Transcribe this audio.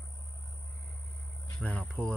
And then I'll pull